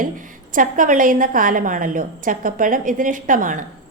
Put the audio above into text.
ചക്ക വിളയുന്ന കാലമാണല്ലോ. ചക്കപ്പഴം ഇതിനിഷ്ടമാണ്.